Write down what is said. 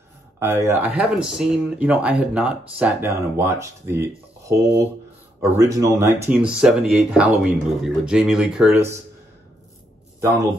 I haven't seen, you know, I had not sat down and watched the whole original 1978 Halloween movie with Jamie Lee Curtis, Donald